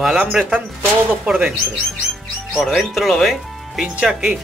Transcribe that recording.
Los alambres están todos por dentro. Por dentro, ¿lo ves? Pincha aquí.